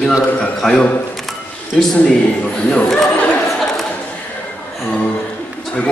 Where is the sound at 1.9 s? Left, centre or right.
Left.